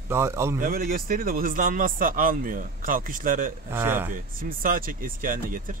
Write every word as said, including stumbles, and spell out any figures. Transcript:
Daha almıyor. Ya böyle gösteriyor da bu hızlanmazsa almıyor. Kalkışları şey Ha. yapıyor. Şimdi sağa çek, eski haline getir.